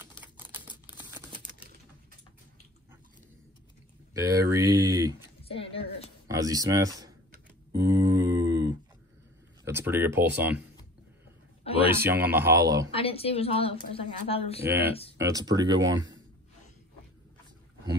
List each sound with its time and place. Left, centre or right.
0.2 s computer keyboard: centre
4.1 s speech: centre
5.5 s a sound: left
6.2 s speech: centre
7.8 s a sound: centre
9.7 s speech: centre
11.6 s a sound: left
11.9 s speech: centre
12.9 s a woman's voice: left
15.1 s speech: centre